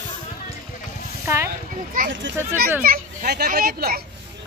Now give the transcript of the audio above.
काय? चल, चल, चल. काय काय पाहिजे तुला?